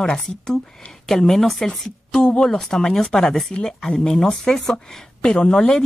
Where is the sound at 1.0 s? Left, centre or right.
Centre.